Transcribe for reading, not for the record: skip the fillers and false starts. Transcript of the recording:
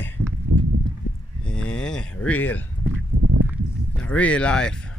Yeah, real. Real life.